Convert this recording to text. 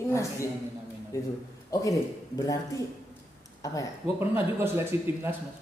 Timnas Amin, amin, amin, amin. Itu. Oke deh, berarti apa ya? Gue pernah juga seleksi timnas, Mas.